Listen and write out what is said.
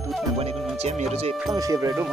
दुधमा बनेको नुन चिया मेरो चाहिँ एकदमै फेभरेट हो।